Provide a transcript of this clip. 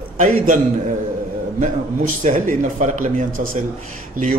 أيضا مش سهل لأن الفريق لم ينتصر اليوم.